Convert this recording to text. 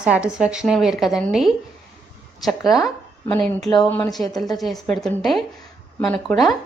సాటిస్ఫాక్షనే వేరు కదండి. చక్కగా మన ఇంట్లో మన చేతులతో చేసి పెడుతుంటే మనకు కూడా.